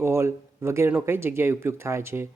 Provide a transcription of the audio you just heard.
All વગેરેનો કઈ જગ્યાએ ઉપયોગ થાય છે?